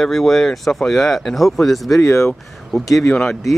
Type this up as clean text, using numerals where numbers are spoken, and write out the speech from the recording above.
everywhere and stuff like that. And hopefully this video will give you an idea.